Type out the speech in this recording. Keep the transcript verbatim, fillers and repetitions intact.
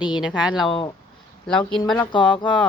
ดีนะคะ เรา เรากินมะละกอก็